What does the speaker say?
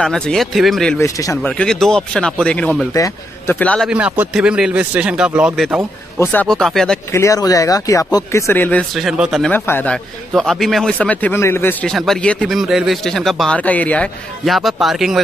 आना चाहिए Thivim railway station पर, क्योंकि दो ऑप्शन आपको देखने को मिलते हैं। तो फिलहाल अभी मैं आपको थिविम रेलवे स्टेशन का व्लॉग देता हूँ, उससे आपको काफ़ी ज़्यादा क्लियर हो जाएगा कि आपको किस रेलवे स्टेशन पर उतरने में फ़ायदा है। तो अभी मैं हूँ इस समय थिविम रेलवे स्टेशन पर। ये थिविम रेलवे स्टेशन का बाहर का एरिया है, यहाँ पर पार्किंग।